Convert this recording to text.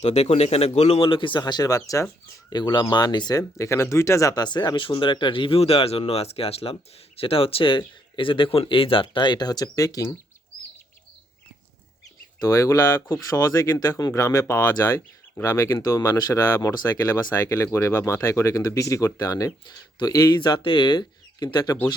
তো দেখুন এখানে গোলুমলু কিছু হাঁসের বাচ্চা, এগুলা মা নিছে। এখানে দুইটা জাত আছে, আমি সুন্দর একটা রিভিউ দেওয়ার জন্য আজকে আসলাম। সেটা হচ্ছে এই যে দেখুন এই জাতটা, এটা হচ্ছে পেকিং। তো এগুলা খুব সহজে কিন্তু এখন গ্রামে পাওয়া যায়। গ্রামে কিন্তু মানুষেরা মোটরসাইকেলে বা সাইকেলে করে বা মাথায় করে কিন্তু বিক্রি করতে আনে। তো এই জাতের কিন্তু একটা বৈশিষ্ট্য।